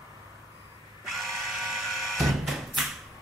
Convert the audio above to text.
(no speech)